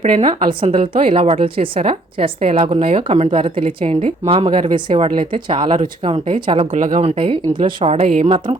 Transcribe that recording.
ఎప్పుడైనా అలసందలతో ఇలా వడలు చేశారా? చేస్తే ఎలాగున్నాయో కమెంట్ ద్వారా తెలియచేయండి. మా అమ్మగారు వేసే వడలు అయితే చాలా రుచిగా ఉంటాయి, చాలా గుల్లగా ఉంటాయి. ఇందులో సోడా ఏమాత్రం